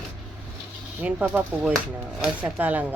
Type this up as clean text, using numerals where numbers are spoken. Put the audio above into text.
మినపప్పు పోసిన వర్షాకాలం.